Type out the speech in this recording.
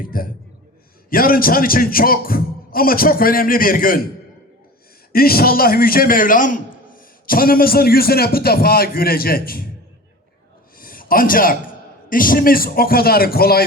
Yarın Çan için çok ama çok önemli bir gün. İnşallah Yüce Mevlam Çanımızın yüzüne bu defa gülecek. Ancak işimiz o kadar kolay.